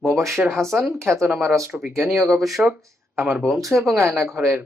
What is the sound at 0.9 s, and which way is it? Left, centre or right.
Speech, right.